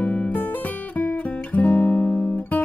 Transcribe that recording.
(no speech)